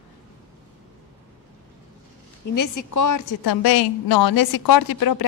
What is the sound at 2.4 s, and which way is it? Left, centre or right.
A woman's voice, left.